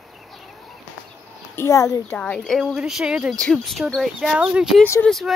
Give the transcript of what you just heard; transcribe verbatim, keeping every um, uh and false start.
Yeah, they died. And we're gonna show you their tombstone right now. Their tombstone is right.